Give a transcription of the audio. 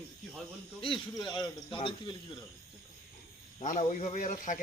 কি হয় বলুন তো? এই শুধু না দেখতে পেলে কি করে হবে? না না, ওইভাবে এরা থাকে।